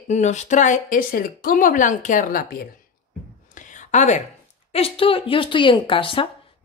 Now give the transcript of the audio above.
Nos trae es el cómo blanquear la piel. A ver, esto yo estoy en casa.